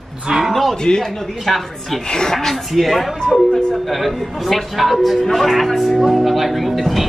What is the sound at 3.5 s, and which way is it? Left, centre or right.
Speech, left.